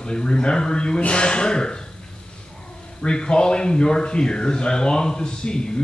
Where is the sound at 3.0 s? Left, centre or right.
Left.